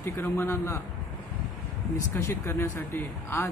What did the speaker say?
अतिक्रमणाला निष्कासित करण्यासाठी आज.